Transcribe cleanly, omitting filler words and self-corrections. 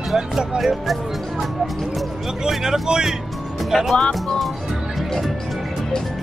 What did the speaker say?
Gansa kayo po. Narakoy, narakoy. Gwapo.